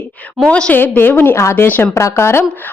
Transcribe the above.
మోషే దేవుని ఆదేశం ప్రకారం.